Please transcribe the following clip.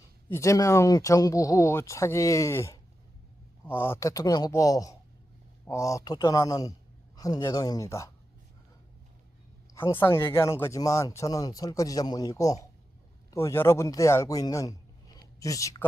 이재명 정부 후 차기 대통령 후보 도전하는 한예동입니다. 항상 얘기하는 거지만 저는 설거지 전문이고 또 여러분들이 알고 있는 주식가.